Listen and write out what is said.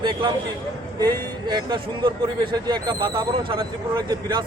দেখলাম কি এই একটা সুন্দর পরিবেশে যে একটা বাতাবরণ সারা ত্রিপুরা রাজ্যে বিরাজ।